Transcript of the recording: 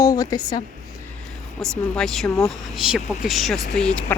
Ось ми бачимо, ще поки що стоїть.